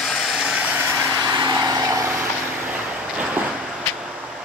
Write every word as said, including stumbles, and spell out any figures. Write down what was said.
(no speech)